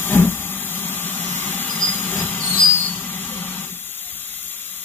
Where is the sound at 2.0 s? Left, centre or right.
Left.